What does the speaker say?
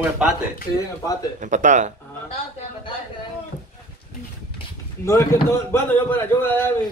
Un empate. Sí, un empate. Empatada. Ajá. No es que todo. Bueno, yo voy a dar mi.